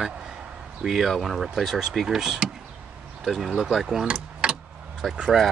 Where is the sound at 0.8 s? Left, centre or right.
Centre.